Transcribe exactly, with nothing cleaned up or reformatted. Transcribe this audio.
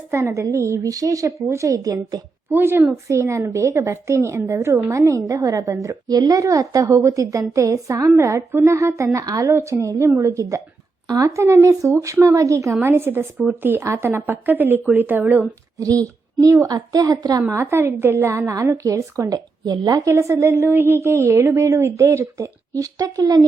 ದೇವಸ್ಥಾನದಲ್ಲಿ ವಿಶೇಷ ಪೂಜೆ ಇದೆಯಂತೆ. ಪೂಜೆ ಮುಗಿಸಿ ನಾನು ಬೇಗ ಬರ್ತೀನಿ ಅಂದವರು ಮನೆಯಿಂದ ಹೊರಬಂದ್ರು. ಎಲ್ಲರೂ ಅತ್ತ ಹೋಗುತ್ತಿದ್ದಂತೆ ಸಾಮ್ರಾಟ್ ಪುನಃ ತನ್ನ ಆಲೋಚನೆಯಲ್ಲಿ ಮುಳುಗಿದ್ದ. ಆತನನ್ನೇ ಸೂಕ್ಷ್ಮವಾಗಿ ಗಮನಿಸಿದ ಸ್ಫೂರ್ತಿ ಆತನ ಪಕ್ಕದಲ್ಲಿ ಕುಳಿತವಳು, ರೀ, ನೀವು ಅತ್ತೆ ಹತ್ರ ಮಾತಾಡಿದ್ದೆಲ್ಲ ನಾನು ಕೇಳಿಸ್ಕೊಂಡೆ. ಎಲ್ಲ ಕೆಲಸದಲ್ಲೂ ಹೀಗೆ ಏಳು ಬೀಳು ಇದ್ದೇ ಇರುತ್ತೆ. ಇಷ್ಟಕ್ಕೆಲ್ಲ.